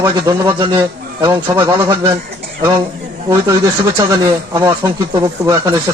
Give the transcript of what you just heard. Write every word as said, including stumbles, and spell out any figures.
সবাইকে ধন্যবাদ জানিয়ে এবং সবাই ভালো থাকবেন এবং পবিত্র ঈদের শুভেচ্ছা জানিয়ে আমার সংক্ষিপ্ত বক্তব্য এখানে শেষ।